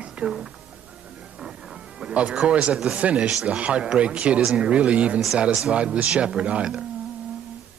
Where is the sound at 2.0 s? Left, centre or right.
Right.